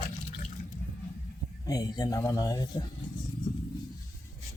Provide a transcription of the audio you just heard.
এই যে নামানো হয়ে গেছে।